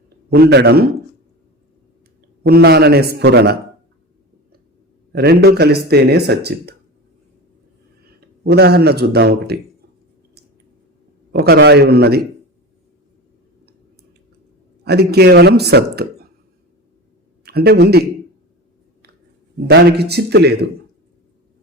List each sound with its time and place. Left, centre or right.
0.3 s speech: right
2.4 s speech: right
5.1 s speech: right
8.4 s speech: right
11.3 s speech: right
14.8 s speech: right
17.4 s speech: right
19.6 s speech: right